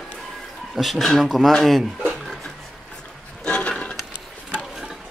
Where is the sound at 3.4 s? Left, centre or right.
Centre.